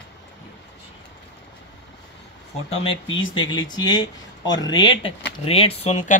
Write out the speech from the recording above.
Photo में piece देख लीजिए और रेट सुनकर।